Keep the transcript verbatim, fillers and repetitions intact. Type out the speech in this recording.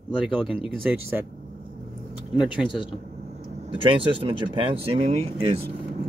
Let it go again. You can say what you said. No train system. The train system in Japan seemingly is.